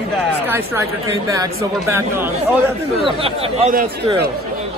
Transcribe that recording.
Sky Striker came back, so we're back on. Oh, that's true. Oh, that's true.